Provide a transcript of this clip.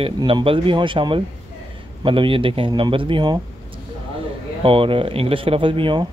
Numbers भी हों शामिल, मतलब ये देखें नंबर्स भी हों और इंग्लिश के लफ्ज़ भी हों।